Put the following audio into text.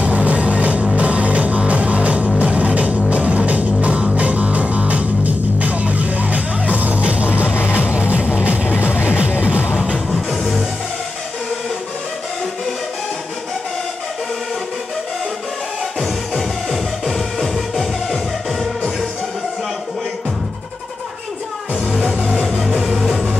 West to the south way.